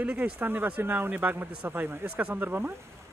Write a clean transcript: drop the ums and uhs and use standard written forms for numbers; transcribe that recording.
कहिलेकाहीँ स्थानीयवासी नआउने बागमती सफाइमा, यसका सन्दर्भमा?